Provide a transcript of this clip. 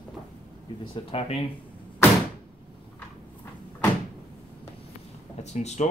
Give this a tap in. That's installed.